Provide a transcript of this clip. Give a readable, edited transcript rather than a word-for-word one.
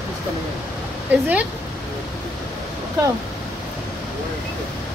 Is it? Come.